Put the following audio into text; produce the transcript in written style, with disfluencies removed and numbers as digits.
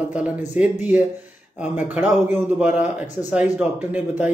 ताला ने सेहत दी है, मैं खड़ा हो गया हूँ दोबारा। एक्सरसाइज डॉक्टर ने बताई।